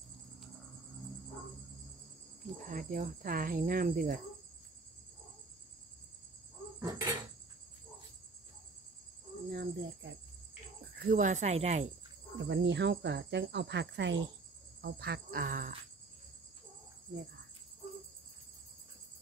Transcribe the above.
นี่ค่ะ เดี๋ยวถ้าให้น้ำเดือด น้ำเดือดก็คือว่าใส่ได้ แต่วันนี้เฮาก็จะเอาผักใส่ เอาผัก เนี่ยค่ะ